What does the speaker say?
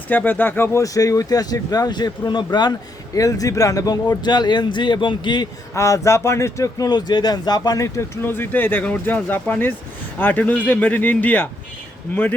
আজকে আপনাদের দেখাবো সেই ঐতিহাসিক ব্র্যান্ড, সেই পুরনো brand LG brand এবং অরিজিনাল এলজি এবং কি জাপানিজ টেকনোলজি। এই দেখেন জাপানিজ টেকনোলজিতে, এই দেখেন অরিজিনাল জাপানিজ টেকনোলজিতে made in India, made.